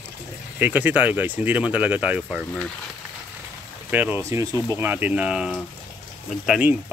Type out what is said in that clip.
Eh kasi tayo guys, hindi naman talaga tayo farmer. Pero sinusubok natin na magtanim.